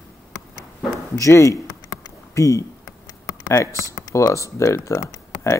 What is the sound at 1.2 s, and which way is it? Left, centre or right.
Speech, left.